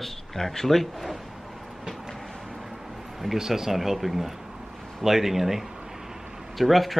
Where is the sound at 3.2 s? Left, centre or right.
Centre.